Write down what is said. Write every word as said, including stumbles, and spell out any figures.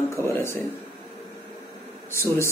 ખબર હશે. સુર.